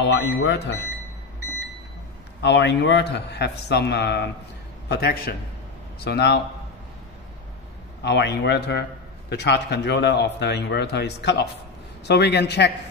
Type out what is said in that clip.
Our inverter have some protection. So now our inverter, the charge controller of the inverter is cut off. So we can check.